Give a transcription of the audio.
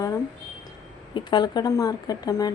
ఈ కలకడ మార్కెట్ టమాటా.